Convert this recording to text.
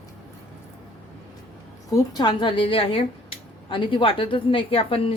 खूप छान झालेली आहे आणि ती वाटतच नाही की आपण.